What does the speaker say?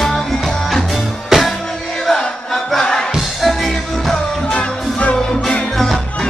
Never give up my pride, and even though I'm broken up.